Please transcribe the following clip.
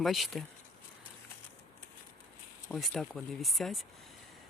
Бачите? Ось так вони висять.